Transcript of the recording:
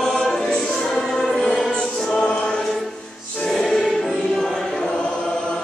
Servant's cry, save me, my God.